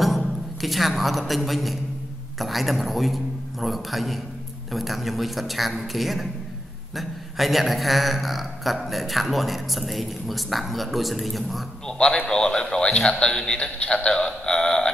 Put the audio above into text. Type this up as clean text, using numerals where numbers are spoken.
គេ chat មកឲ្យគាត់ទិញវិញនេះតម្លៃតែ100 120ទេតែតាមខ្ញុំមើលគាត់ chat មួយគេណាហើយអ្នកដែលថាគាត់អ្នក chat លក់នេះសលេងមើលស្ដាប់មើលដូចសលេងខ្ញុំអត់ លក់បាត់ទេ bro ឥឡូវ bro ឲ្យ chat ទៅនេះទៅ chat ទៅ។